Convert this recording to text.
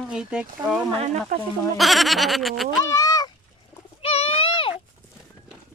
Itik. Oh, may anak kasi yung mga itik. Tayo.